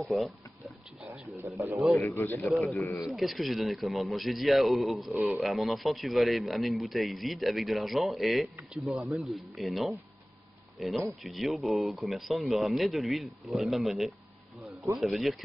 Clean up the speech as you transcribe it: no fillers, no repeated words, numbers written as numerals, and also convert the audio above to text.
Quoi? Le gosse, il a pas de. Qu'est-ce que j'ai donné comme ordre? Moi, j'ai dit à mon enfant, tu vas aller amener une bouteille vide avec de l'argent et. Tu me ramènes de l'huile. Et non. Et non, tu dis au commerçant de me ramener de l'huile et ma monnaie. Voilà. Donc, ça veut dire que.